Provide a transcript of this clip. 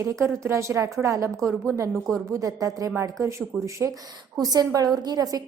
Yerekar, Ruturaj Rathod, Alam Korbu, Nannu Korbu, Dattatray Madkar, Shukur Shaikh, Hussain Balorgi, Rafiq.